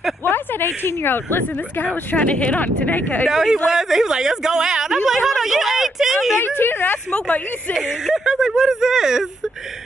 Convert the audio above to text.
Why is that 18-year-old? Listen, this guy was trying to hit on Taneka. No, he wasn't. He was like, let's go out. I'm like, hold on, you 18. I'm 18 and I smoke my e-cig. I was like, what is this?